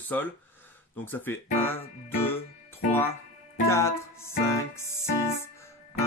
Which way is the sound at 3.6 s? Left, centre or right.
Centre.